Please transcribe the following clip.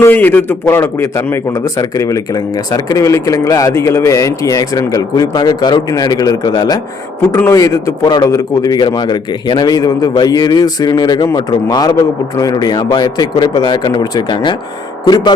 நோயை எதிர்த்து போராடக்கூடிய தன்மை கொண்டது சர்க்கரை வெள்ளிக்கிழங்குங்க. சர்க்கரை வெள்ளிக்கிழங்குல அதிக அளவு ஆன்டி ஆக்சிடென்ட்கள், குறிப்பாக கரோட்டினாய்டுகள் இருக்கிறதால புற்றுநோய் எதிர்த்து போராடுவதற்கு உதவிகரமாக இருக்கு. எனவே இது வயிறு, சிறுநீரகம் மற்றும் மார்பக புற்றுநோயினுடைய அபாயத்தை குறைப்பதாக கண்டுபிடிச்சிருக்காங்க. குறிப்பாக